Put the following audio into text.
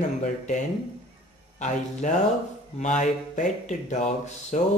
Number 10. I love my pet dog so